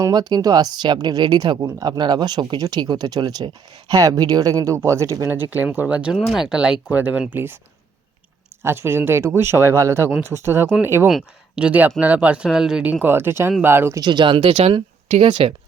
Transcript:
সংবাদ কিন্তু আসছে, আপনি রেডি থাকুন, আপনার আবার সব কিছু ঠিক হতে চলেছে। হ্যাঁ, ভিডিওটা কিন্তু positive energy claim করবার জন্য না একটা লাইক করে দেবেন প্লিজ। আজ পর্যন্ত এটুকুই, সবাই ভালো থাকুন, সুস্থ থাকুন, এবং যদি আপনারা পার্সোনাল রিডিং করাতে চান বা আরও কিছু জানতে চান, ঠিক আছে।